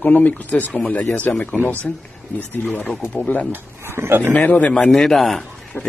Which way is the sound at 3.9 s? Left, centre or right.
Right.